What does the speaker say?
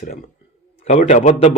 శ్రమ. కాబట్టి అబద్ధ.